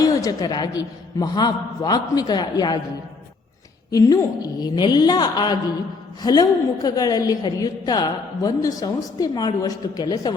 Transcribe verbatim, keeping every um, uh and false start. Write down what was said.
ಆಯೋಜಕರಾಗಿ, ಮಹಾವಾಗ್ಮಿಯಾಗಿ, ಇನ್ನೂ ಏನೆಲ್ಲ ಆಗಿ ಹಲವು ಮುಖಗಳಲ್ಲಿ ಹರಿಯುತ್ತಾ ಒಂದು ಸಂಸ್ಥೆ ಮಾಡುವಷ್ಟು ಕೆಲಸವನ್ನು.